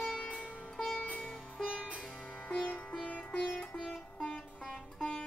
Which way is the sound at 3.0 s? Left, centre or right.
Left.